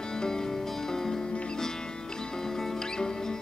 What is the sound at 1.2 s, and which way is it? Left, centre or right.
Music, left.